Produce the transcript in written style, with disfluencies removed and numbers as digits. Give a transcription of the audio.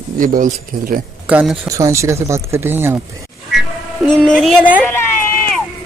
ये बॉल से खेल रहे हैं। कानू स्वांशिका से बात कर रही है यहाँ पे। ये मेरी है ना।